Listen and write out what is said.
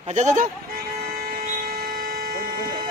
যা যা যা।